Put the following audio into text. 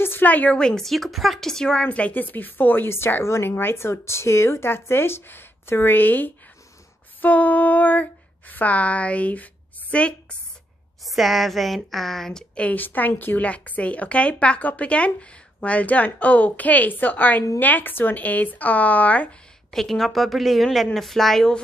Just fly your wings. You could practice your arms like this before you start running, right? So 2, that's it. 3, 4, 5, 6, 7, and 8. Thank you, Lexi. Okay, back up again. Well done. Okay, so our next one is our picking up a balloon, letting it fly over.